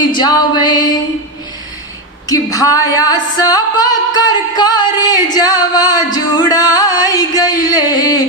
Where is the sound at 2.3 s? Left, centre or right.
Centre.